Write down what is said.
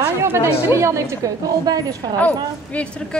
Ja joh, we denken, Lian heeft de keukenrol bij, dus vooruit maar. Wie heeft er de